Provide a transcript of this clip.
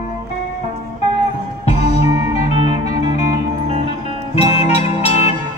(no speech)